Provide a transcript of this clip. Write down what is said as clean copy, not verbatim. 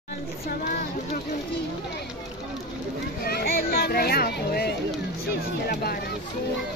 Alzava così. E sdraiato, Sì. Della bara.